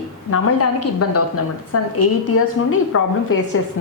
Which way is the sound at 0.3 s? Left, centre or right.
Left.